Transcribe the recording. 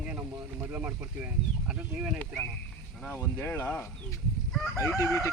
ನಮ್ಮ ಮದುವೆ ಮಾಡ್ಕೊಡ್ತೀವಿ, ಅದಕ್ಕೆ ನೀವೇನು ಹೇಳ್ತೀರ ಅಣ್ಣ? ಅಣ್ಣ, ಒಂದು ಹೇಳ, IT BT.